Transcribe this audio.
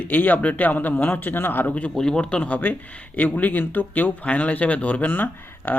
এই আপডেটে আমাদের মনে হচ্ছে যেন আরও কিছু পরিবর্তন হবে। এগুলি কিন্তু কেউ ফাইনাল হিসাবে ধরবেন না।